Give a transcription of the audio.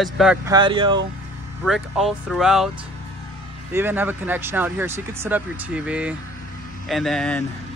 Back patio, brick all throughout. They even have a connection out here so you could set up your TV and then